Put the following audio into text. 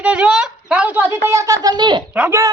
દેજો હો. કાળું ચોથી તૈયાર કર જલ્દી. લાગે.